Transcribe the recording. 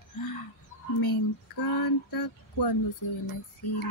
Me encanta cuando se ven así.